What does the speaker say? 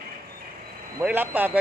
Mới lắp.